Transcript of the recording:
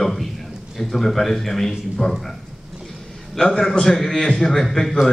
Opinan. Esto me parece a mí importante. La otra cosa que quería decir respecto de